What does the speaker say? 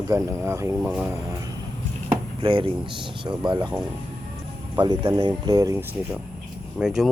Ang aking mga flarings. So bala kong palitan na yung flarings nito. Medyo